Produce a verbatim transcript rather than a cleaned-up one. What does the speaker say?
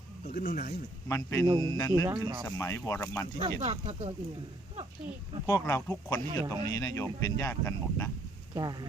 มันเป็นนึกถึงสมัยวรมันที่เจ็ด พวกเราทุกคนที่อยู่ตรงนี้นะโยมเป็นญาติกันหมดนะ จ้า